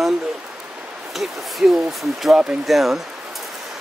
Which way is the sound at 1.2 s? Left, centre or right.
Centre.